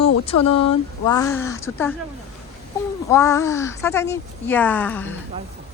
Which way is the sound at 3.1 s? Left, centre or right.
Centre.